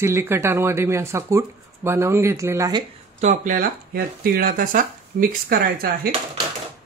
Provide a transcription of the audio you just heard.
Chilli कटरमध्ये मी असा कूट बनवून घेतलेला आहे, तो आपल्याला या तिळात असा मिक्स करायचा आहे.